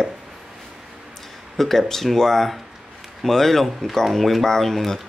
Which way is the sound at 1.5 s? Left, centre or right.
Centre.